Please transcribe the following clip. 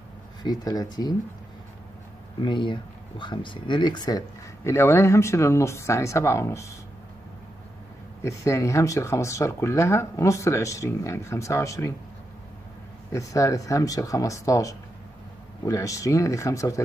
في 30، 150. الإكسات الأولاني همشي للنص يعني 7.5، الثاني همشي ال15 كلها ونص ال20 يعني 25، الثالث همشي ال15 وال20 ادي 35.